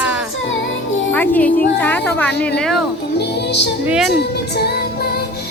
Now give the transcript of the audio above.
มาขี่ชิงช้าสวรรค์นี่เร็ว วิน